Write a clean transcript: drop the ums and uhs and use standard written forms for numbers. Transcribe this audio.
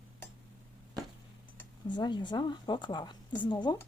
Зав'язала, поклала. Знову.